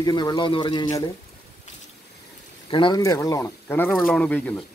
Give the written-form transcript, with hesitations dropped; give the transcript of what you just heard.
ഉപയോഗിക്കുന്ന വെള്ളം എന്ന് പറഞ്ഞു കഴിഞ്ഞാൽ കിണറിന്റെ വെള്ളമാണ്, കിണർ വെള്ളമാണ് ഉപയോഗിക്കുന്നത്.